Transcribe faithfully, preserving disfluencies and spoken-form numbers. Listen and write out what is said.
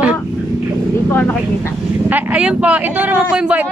Hindi ko makikita. Ay, ayun po, ito naman po yung boy.